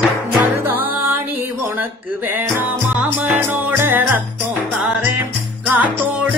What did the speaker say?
மருதாணி உனக்கு வேணாம் மாமனோட ரத்தம் தாரேன், காத்தோடு.